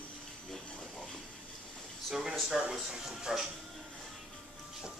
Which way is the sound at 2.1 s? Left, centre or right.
Centre.